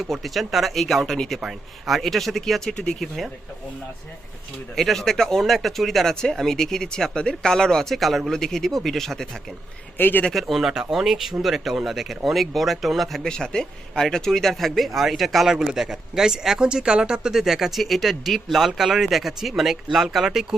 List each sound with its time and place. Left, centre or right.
0.0 s speech: centre
1.4 s speech: centre
4.7 s speech: centre
10.0 s speech: left
10.3 s speech: centre
10.7 s speech: centre
13.2 s speech: centre